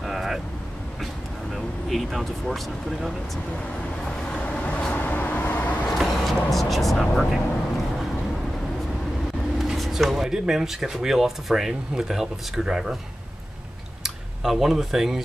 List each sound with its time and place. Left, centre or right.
0.0 s vehicle: centre
1.5 s speech: centre
4.3 s vehicle: centre
5.9 s vehicle: centre
9.6 s speech: centre
14.0 s speech: centre